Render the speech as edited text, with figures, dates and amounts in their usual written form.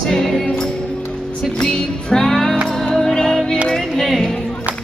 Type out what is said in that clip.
To be proud of your name.